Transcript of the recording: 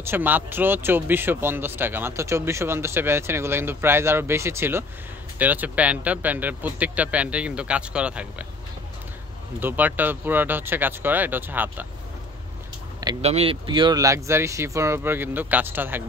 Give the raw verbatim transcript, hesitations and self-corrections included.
হচ্ছে মাত্র চব্বিশশো পঞ্চাশ টাকা, মাত্র চব্বিশশো পঞ্চাশ টাকা পেয়েছেন। এগুলো কিন্তু প্রাইস আরও বেশি ছিল। এটা হচ্ছে প্যান্টটা, প্যান্টের প্রত্যেকটা প্যান্টে কিন্তু কাজ করা থাকবে। দোপাট্টা পুরোটা হচ্ছে কাজ করা। এটা হচ্ছে হাতা, একদমই পিওর লাক্সারি শিফনের উপর কিন্তু কাজটা থাকবে।